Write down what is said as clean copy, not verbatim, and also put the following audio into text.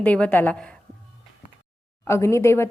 अग्निदेवताला.